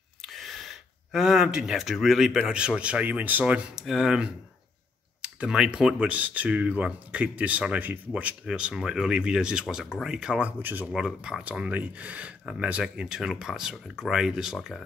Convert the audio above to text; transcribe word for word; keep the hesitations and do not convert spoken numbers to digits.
Um, didn't have to really, but I just thought I'd show you inside. Um, the main point was to uh, keep this. I don't know if you've watched some of my earlier videos, this was a grey colour, which is a lot of the parts on the uh, Mazak internal parts are grey. There's like a,